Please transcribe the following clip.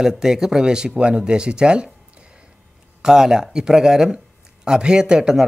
സ്ഥലത്തേക്ക് പ്രവേശിക്കുവാൻ ഉദ്ദേശിച്ചാൽ ഖാല, ഇപ്രകാരം അഭയത്തേട്ടം.